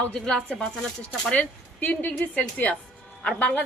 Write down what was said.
যেগুলো আছে বাঁচানোর চেষ্টা করেন 3 ডিগ্রি সেলসিয়াস। আর বাংলাদেশ।